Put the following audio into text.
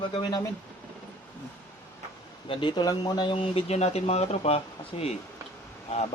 Gagawin namin. Hanggang dito lang muna yung video natin, mga katropa, kasi.